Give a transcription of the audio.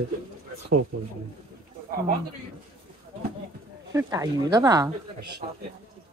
凑合鱼。嗯，这是打鱼的吧？是。